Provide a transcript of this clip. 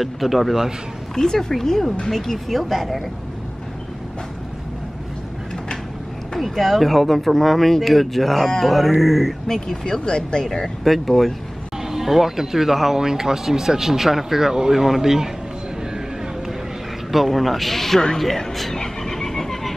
The Darby life. These are for you. Make you feel better. There you go. You hold them for mommy? Good job, buddy. Make you feel good later. Big boy. We're walking through the Halloween costume section trying to figure out what we want to be. But we're not sure yet.